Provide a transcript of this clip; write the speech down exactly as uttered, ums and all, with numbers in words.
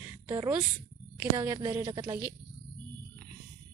Terus kita lihat dari dekat lagi.